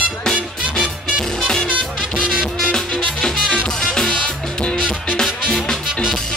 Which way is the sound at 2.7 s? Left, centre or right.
Centre.